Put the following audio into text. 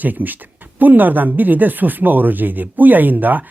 Çekmiştim. Bunlardan biri de susma orucuydu. Bu yayında